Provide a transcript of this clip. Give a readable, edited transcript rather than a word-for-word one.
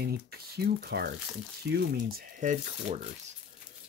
Any Q cards, and Q means headquarters.